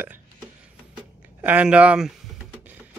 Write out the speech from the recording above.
And